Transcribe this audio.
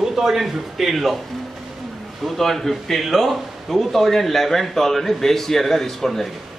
2015లో 2011-12ని base ఇయర్గా తీసుకోవడం జరిగింది.